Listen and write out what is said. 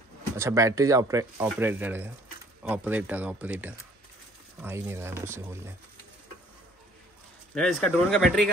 अच्छा, battery operator है, operator आ ही नहीं रहा है मुझसे बोलने। नहीं, इसका ड्रोन का बैटरी।